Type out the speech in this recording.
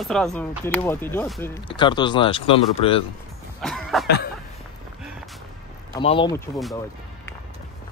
Сразу перевод идет. И... Карту знаешь, к номеру привязан. А малому что будем давать?